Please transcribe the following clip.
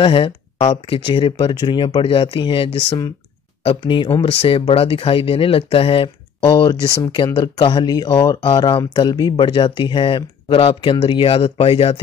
है। आपके चेहरे पर झुर्रियाँ पड़ जाती हैं, जिस्म अपनी उम्र से बड़ा दिखाई देने लगता है और जिस्म के अंदर काहली और आराम तलबी बढ़ जाती है। अगर आपके अंदर ये आदत पाई जाती।